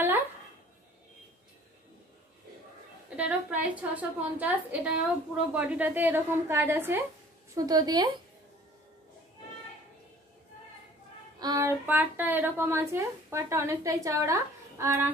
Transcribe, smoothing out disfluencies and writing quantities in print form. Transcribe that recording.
Colour, এটারও price 650। এটারও পুরো বডিটাতে এরকম কাজ আছে সুতো দিয়ে, আর পাড়টা এরকম আছে, পাড়টা অনেকটাই চওড়া, আর।